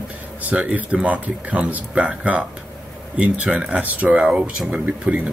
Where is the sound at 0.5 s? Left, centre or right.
Right.